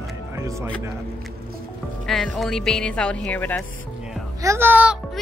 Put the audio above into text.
I just like that. And only Bain is out here with us. Yeah. Hello.